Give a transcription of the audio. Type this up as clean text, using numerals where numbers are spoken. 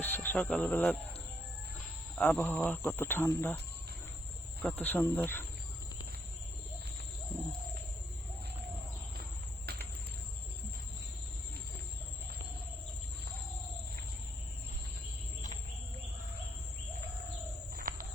সকালবেলার আবহাওয়া কত ঠান্ডা, কত সুন্দর।